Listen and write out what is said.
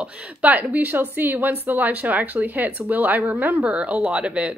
But we shall see once the live show actually hits, will I remember a lot of it?